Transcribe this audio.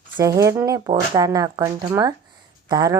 ઝેરને પોતાના કંઠમાં ધારણ.